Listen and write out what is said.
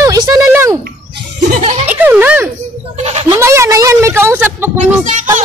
Isa na lang. Ikaw na. Mamaya na yan, may kausap pa kuno.